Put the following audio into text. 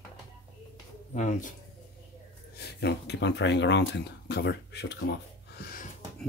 And you know, keep on praying around and cover should come off.